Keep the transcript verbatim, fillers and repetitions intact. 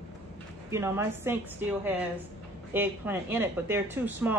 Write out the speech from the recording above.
You know, my sink still has eggplant in it, but they're too small.